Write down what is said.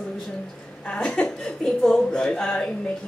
Disillusioned people in making.